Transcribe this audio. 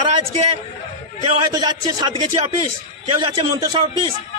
তারা আজকে কেউ হয়তো যাচ্ছে সাতগেছি অফিস, কেউ যাচ্ছে মন্তেশ্বর অফিস।